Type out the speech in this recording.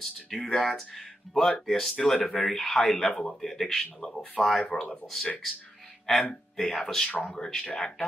To do that, but they're still at a very high level of the addiction, a level 5 or a level 6, and they have a strong urge to act